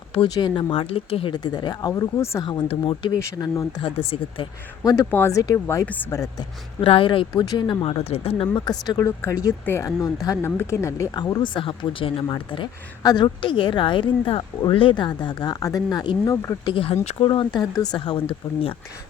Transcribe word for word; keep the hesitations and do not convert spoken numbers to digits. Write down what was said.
ಪೂಜೆಯನ್ನು ಮಾಡಲಿಕ್ಕೆ ಹಿಡಿದಿದ್ದಾರೆ, ಅವ್ರಿಗೂ ಸಹ ಒಂದು ಮೋಟಿವೇಶನ್ ಅನ್ನುವಂತಹದ್ದು ಸಿಗುತ್ತೆ, ಒಂದು ಪಾಸಿಟಿವ್ ವೈಬ್ಸ್ ಬರುತ್ತೆ. ರಾಯರ ಈ ಪೂಜೆಯನ್ನು ಮಾಡೋದ್ರಿಂದ ನಮ್ಮ ಕಷ್ಟಗಳು ಕಳೆಯುತ್ತೆ ಅನ್ನುವಂತಹ ನಂಬಿಕೆಯಲ್ಲಿ ಅವರೂ ಸಹ ಪೂಜೆಯನ್ನು ಮಾಡ್ತಾರೆ. ಅದರೊಟ್ಟಿಗೆ ರಾಯರಿಂದ ಒಳ್ಳೆಯದಾದಾಗ ಅದನ್ನು ಇನ್ನೊಬ್ಬರೊಟ್ಟಿಗೆ ಹಂಚ್ಕೊಳ್ಳುವಂತಹದ್ದು ಸಹ ಒಂದು ಪುಣ್ಯ.